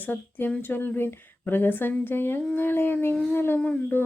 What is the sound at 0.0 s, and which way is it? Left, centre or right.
Speech, left.